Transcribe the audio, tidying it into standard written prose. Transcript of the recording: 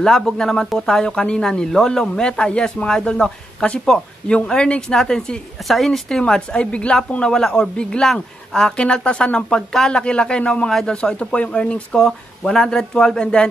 Labog na naman po tayo kanina ni Lolo Meta. Yes mga idol, no? Kasi po, yung earnings natin sa in-stream ads ay bigla pong nawala or biglang kinaltasan ng pagkalaki-laki no mga idol. So ito po yung earnings ko, 112 and then